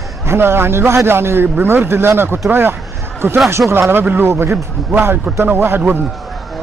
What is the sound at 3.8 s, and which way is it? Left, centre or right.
Speech, right.